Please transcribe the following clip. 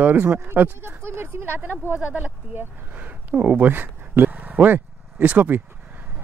और इसमें जब कोई मिर्ची मिलाते ना बहुत ज्यादा लगती है। ओ भाई ले, ओए इसको पी।